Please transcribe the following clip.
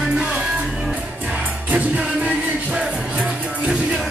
Catch a young nigga in traffic. Catch a young.